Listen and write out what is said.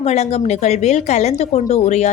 வழங்கும் நிகழ்வில் கலந்து கொண்டு.